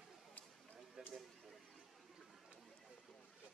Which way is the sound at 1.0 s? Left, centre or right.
Centre.